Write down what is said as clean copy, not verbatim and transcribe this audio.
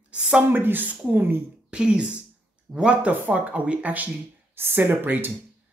Somebody school me, please. What the fuck are we actually celebrating?